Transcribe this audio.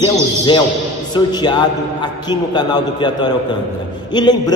Zéu sorteado aqui no canal do Criatório Alcântara. E lembrando